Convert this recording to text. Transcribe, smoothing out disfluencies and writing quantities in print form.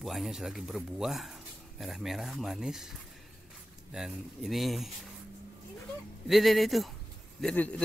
Buahnya lagi berbuah, merah-merah, manis. Dan ini dia itu.